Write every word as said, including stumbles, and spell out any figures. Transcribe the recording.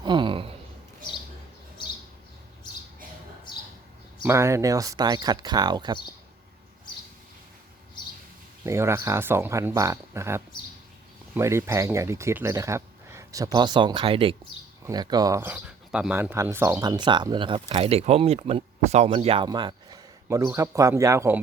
อืม มาแนวสไตล์ขัดขาวครับ ในราคา สองพัน บาทนะครับ ไม่ได้แพงอย่างที่คิดเลยนะครับ เฉพาะซองขายเด็กนะก็ประมาณพันสองพันสามแล้วนะครับ ขายเด็กเพราะมีดมันซองมันยาวมาก มาดูครับความยาวของ